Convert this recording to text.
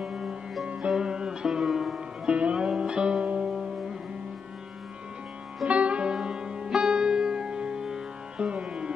(no speech)